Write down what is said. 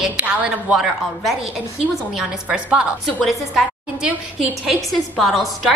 A gallon of water already, and he was only on his first bottle. So what does this guy do? He takes his bottle, starts